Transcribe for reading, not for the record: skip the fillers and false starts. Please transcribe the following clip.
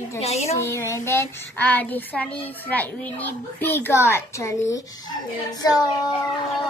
The same, and then this one is like really bigger actually. Yeah. So.